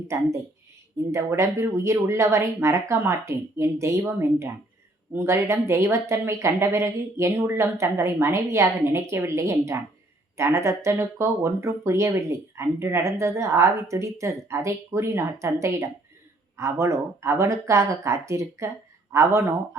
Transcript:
தந்தை. இந்த உடம்பில் உயிர் உள்ளவரை மறக்க மாட்டேன் என் தெய்வம் என்றான். உங்களிடம் தெய்வத்தன்மை கண்ட பிறகு என் உள்ளம் தங்களை மனைவியாக நினைக்கவில்லை என்றான். தனதத்தனுக்கோ ஒன்றும் புரியவில்லை. அன்று நடந்தது ஆவி துடித்தது. அதை கூறினாள் தந்தையிடம். அவளோ அவனுக்காக காத்திருக்க, அவனோ